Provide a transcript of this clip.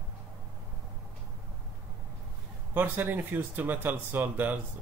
Porcelain fused to metal solders.